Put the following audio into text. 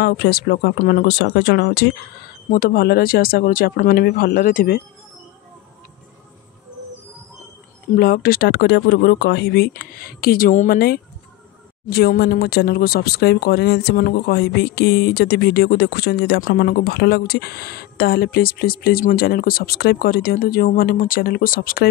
ଆଉ ଫ୍ରେଶ୍ ବ୍ଲଗ୍କୁ ଆପଣମାନଙ୍କୁ ସ୍ୱାଗତ ଜଣାଉଛି। ମୁଁ ତ ଭଲରେ ଅଛି, ଆଶା କରୁଛି ଆପଣମାନେ ବି ଭଲରେ ଥିବେ। ବ୍ଲଗ୍ଟି ଷ୍ଟାର୍ଟ କରିବା ପୂର୍ବରୁ କହିବି କି ଯେଉଁମାନେ ମୋ ଚ୍ୟାନେଲକୁ ସବସ୍କ୍ରାଇବ୍ କରିନାହାନ୍ତି, ସେମାନଙ୍କୁ କହିବି କି ଯଦି ଭିଡ଼ିଓକୁ ଦେଖୁଛନ୍ତି, ଯଦି ଆପଣମାନଙ୍କୁ ଭଲ ଲାଗୁଛି, ତାହେଲେ please please please ମୋ ଚ୍ୟାନେଲକୁ ସବସ୍କ୍ରାଇବ୍ କରିଦିଅନ୍ତୁ। ଯେଉଁମାନେ ମୋ ଚ୍ୟାନେଲକୁ ସବସ୍କ୍ରାଇବ୍